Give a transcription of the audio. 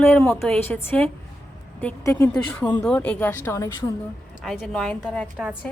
মতো এসেছে, দেখতে কিন্তু সুন্দর। এই গাছটা অনেক সুন্দর। আর এই যে নয়নতারা একটা আছে।